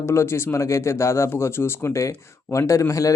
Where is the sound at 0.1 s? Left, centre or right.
Left.